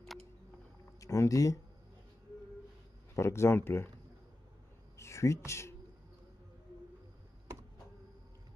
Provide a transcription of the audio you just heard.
On dit par exemple switch.